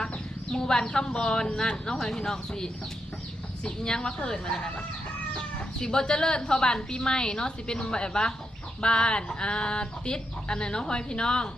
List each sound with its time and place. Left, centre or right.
0.5 s speech: centre
5.8 s speech: centre